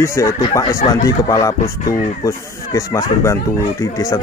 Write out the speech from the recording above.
Yaitu Pak Iswandi, Kepala Pustu Puskesmas Pembantu di Desa.